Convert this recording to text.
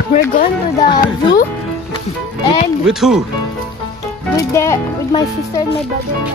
We're going to the zoo and With who? With my sister and my brother.